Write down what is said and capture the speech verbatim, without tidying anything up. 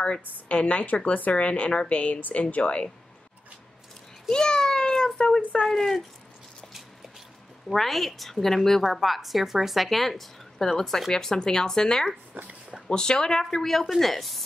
Hearts and nitroglycerin in our veins. Enjoy. Yay! I'm so excited. Right, I'm gonna move our box here for a second, but it looks like we have something else in there. We'll show it after we open this.